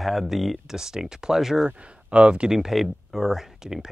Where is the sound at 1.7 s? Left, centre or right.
Right.